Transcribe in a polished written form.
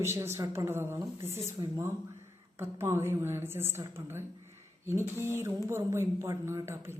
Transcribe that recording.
விஷயம் ஸ்டார்ட் பண்ணுறதா இருந்தாலும் this is my mom Padmavathi, உங்களை நினச்சி ஸ்டார்ட் பண்ணுறேன். இன்றைக்கி ரொம்ப ரொம்ப இம்பார்ட்டண்டான டாபிக்.